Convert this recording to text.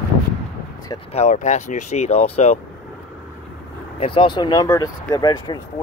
It's got the power passenger seat also. And it's also numbered, it's registered as